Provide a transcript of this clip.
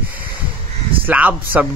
Slab sub.